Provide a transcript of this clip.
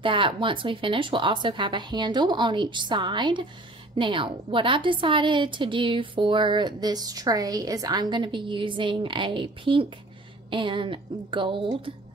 That once we finish, we'll also have a handle on each side. Now, what I've decided to do for this tray is I'm going to be using a pink and gold